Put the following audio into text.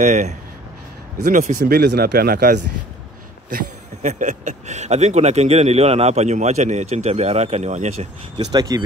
Hizi ni ofisi mbili zinapeana kazi. I think kuna kengine niliona na hapa nyuma. Acha nitembee haraka niwaonyeshe. Just sitaki.